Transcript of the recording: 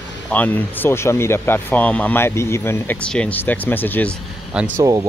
on social media platform. I might be even exchange text messages and so.